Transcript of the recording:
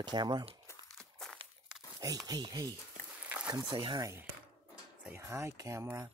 Camera. Hey, hey, hey. Come say hi. Say hi, camera.